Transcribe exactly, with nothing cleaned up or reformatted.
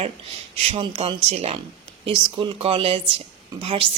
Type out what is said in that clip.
সন্তান ছিলাম। School, college, varsity.